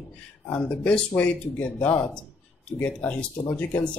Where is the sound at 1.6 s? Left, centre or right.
Left.